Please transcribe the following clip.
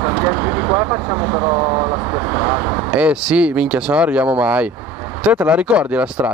Andiamo giù di qua e facciamo però la superstrada. Eh sì, minchia, se no arriviamo mai. Te te la ricordi la strada?